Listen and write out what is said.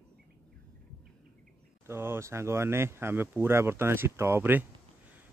ତ ସାଙ୍ଗମାନେ, ଆମେ ପୁରା ବର୍ତ୍ତମାନ ଆସି ଟପ୍ରେ।